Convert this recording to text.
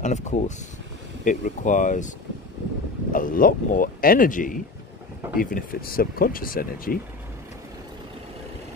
And of course, it requires a lot more energy, even if it's subconscious energy.